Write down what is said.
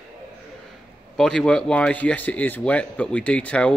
Bodywork wise, yes, it is wet, but we detail